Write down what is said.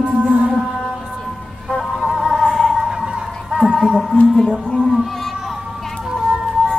ธยา กลับไปกับข้าเถอะนะพ่อ